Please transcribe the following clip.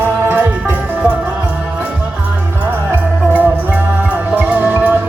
เป็นความหมายมาอายลาก่อนลาก่อน